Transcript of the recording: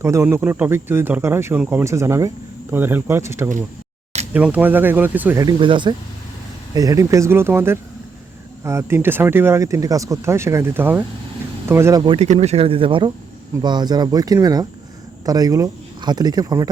তোমাদের অন্য কোনো টপিক যদি দরকার হয়, সেগুলো কমেন্টসে জানাবে, তোমাদের হেল্প করার চেষ্টা করবো। এবং তোমাদের জায়গায় এগুলো কিছু হেডিং পেজ আছে, এই হেডিং পেজগুলো তোমাদের তিনটে সামেটিভের আগে তিনটে কাজ করতে হয়, সেখানে দিতে হবে। তোমরা যারা বইটি কিনবে সেখানে দিতে পারো, বা যারা বই কিনবে না তারা এগুলো হাতে লিখে ফর্মেটটা।